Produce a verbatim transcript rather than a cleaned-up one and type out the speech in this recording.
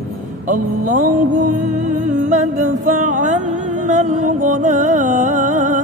اللهم ادفع عنا الغلاء.